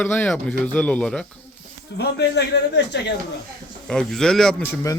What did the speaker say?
Yapmış özel olarak. Tufan Bey'dekileri 5 çeker bura. Ya güzel yapmışım ben.